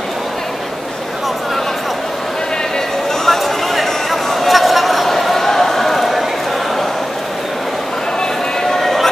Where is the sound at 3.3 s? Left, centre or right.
Centre.